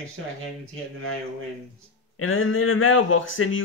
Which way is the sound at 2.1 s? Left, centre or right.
Left.